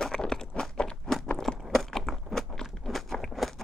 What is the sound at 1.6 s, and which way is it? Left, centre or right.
Biting, centre.